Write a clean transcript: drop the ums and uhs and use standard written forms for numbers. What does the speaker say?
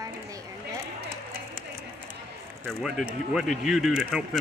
And they earned it. Okay, what did you do to help them?